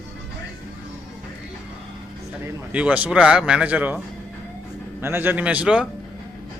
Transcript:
Sir, ಏನು? ಈಗ ಹೊಸಬ್ರ manager. Manager, ನಿಮ್ಮ ಹೆಸರು?